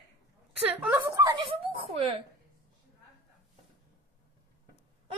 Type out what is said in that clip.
Czy one w ogóle nie wybuchły?